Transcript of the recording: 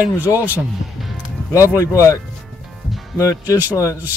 Was awesome. Lovely bloke. Just learnt.